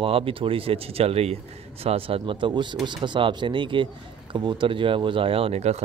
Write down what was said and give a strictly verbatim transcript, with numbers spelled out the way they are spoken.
हवा भी थोड़ी सी अच्छी चल रही है साथ साथ, मतलब उस उस हिसाब से नहीं कि कबूतर जो है वो ज़ाया होने का।